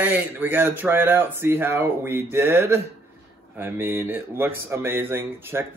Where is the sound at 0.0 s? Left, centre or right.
Centre.